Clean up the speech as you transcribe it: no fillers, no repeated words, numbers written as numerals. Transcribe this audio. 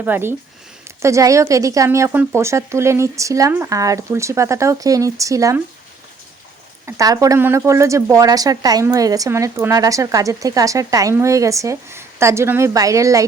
পারি। তো যাই হোক, এদিকে আমি এখন প্রসাদ তুলে নিচ্ছিলাম আর তুলসী পাতাটাও খেয়ে নিচ্ছিলাম। তারপরে মনে পড়লো যে বর আসার টাইম হয়ে গেছে, মানে টোনার আসার কাজের থেকে আসার টাইম হয়ে গেছে, তার জন্য আমি বাইরের লাইট।